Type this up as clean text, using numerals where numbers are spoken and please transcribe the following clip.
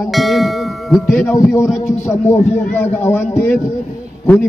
Ta'eef buddeena ofii horachuu sammuu ofii irraa ga'a waan ta'eef kuni.